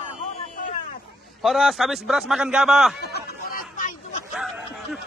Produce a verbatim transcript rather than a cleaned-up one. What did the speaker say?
Horas, habis beras makan gabah.